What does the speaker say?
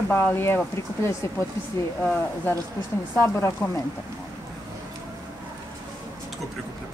Ali evo, prikupljaju se potpisi za raspuštanje Sabora, komentar molim. Tko prikuplja?